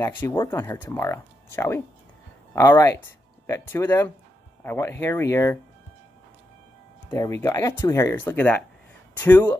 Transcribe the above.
Actually work on her tomorrow, shall we? All right, got two of them. I want Harrier. There we go. I got two Harriers. Look at that. Two.